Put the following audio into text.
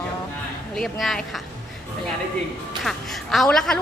เรียบง่ายค่ะ ใช้งานได้จริง ค่ะ เอาละค่ะ